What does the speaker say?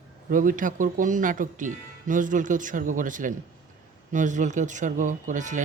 রবি ঠাকুর কোন নাটকটি নজরুলকে উৎসর্গ করেছিলেন? নজরুলকে উৎসর্গ করেছিলেন।